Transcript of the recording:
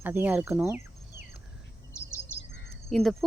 அதையும் அறுக்கணும். இந்த பூ.